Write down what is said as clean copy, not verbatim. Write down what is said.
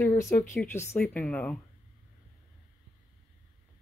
They were so cute just sleeping, though.